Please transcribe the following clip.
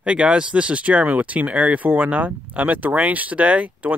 Hey guys, this is Jeremy with Team Area 419. I'm at the range today doing